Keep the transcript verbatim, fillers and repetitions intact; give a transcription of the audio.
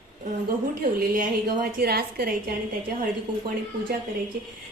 गहू ठेवलेले आहे. गव्हाची रास करायची आणि त्याच्या हळदी कुंकवाने पूजा करायची.